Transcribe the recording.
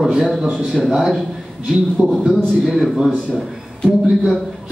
Projeto da sociedade de importância e relevância pública.